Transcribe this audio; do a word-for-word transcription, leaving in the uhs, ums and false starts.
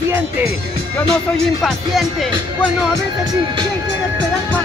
Yo no soy impaciente. Bueno, a veces sí. ¿Quién quiere esperar para